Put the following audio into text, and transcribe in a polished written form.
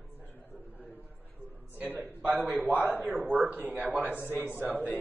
And by the way, while you're working, I want to say something.